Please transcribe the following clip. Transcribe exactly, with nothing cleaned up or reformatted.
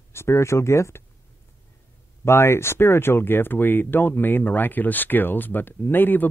Spiritual gift? By spiritual gift, we don't mean miraculous skills, but native